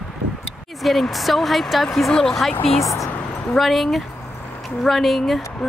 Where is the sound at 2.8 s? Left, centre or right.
Left.